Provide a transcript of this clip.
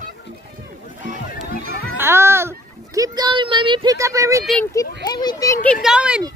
Oh, keep going, mommy. Pick up everything. Keep everything. Keep going.